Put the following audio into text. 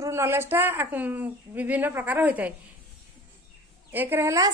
ନଲେଜଟା ବିଭିନ୍ନ ପ୍ରକାର ହୋଇଥାଏ। ଏକରେ ହେଲା।